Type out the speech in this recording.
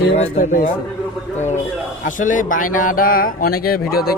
ধন্যবাদ। তো আসলে বায়নাটা অনেকে ভিডিও দেখে।